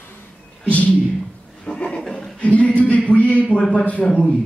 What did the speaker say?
J'y ai. Il est tout dépouillé, il pourrait pas te faire mouiller.